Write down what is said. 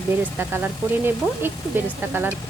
বেরেস্তা কালার করে নেব। একটু বেরেস্তা কালার।